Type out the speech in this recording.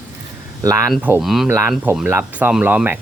ร้านผมรับซ่อมล้อแม็ก